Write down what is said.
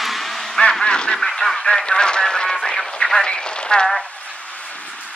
Therefore, 72 stands to lead over the Evesham 24.